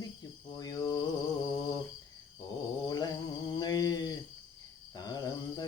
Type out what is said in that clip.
പോയോ ഓളങ്ങൾ താളം.